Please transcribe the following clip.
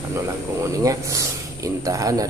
Anu langkung uninga. Intahana.